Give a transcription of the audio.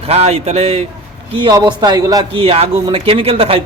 খাই তাহলে কি অবস্থা, এগুলা কি আগুন মানে কেমিক্যালটা খাই।